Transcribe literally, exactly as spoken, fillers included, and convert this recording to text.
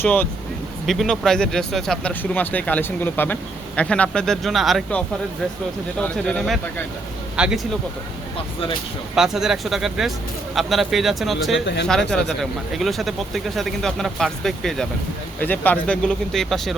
বিভিন্ন প্রাইজের ড্রেস রয়েছে, আপনারা শুরু মাসে এই কালেকশনগুলো পাবেন। এখানে আপনাদের জন্য আরেকটা অফারের ড্রেস রয়েছে, যেটা হচ্ছে রেডিমেড। আগে ছিল কত? পাঁচ হাজার একশো। পাঁচ হাজার একশো টাকার ড্রেস আপনারা পেয়ে যাচ্ছেন হচ্ছে সাড়ে চার হাজার টাকা। এগুলোর সাথে প্রত্যেকটার সাথে কিন্তু আপনারা পার্স ব্যাগ পেয়ে যাবেন। এই যে পার্স ব্যাগগুলো কিন্তু এই পাশে।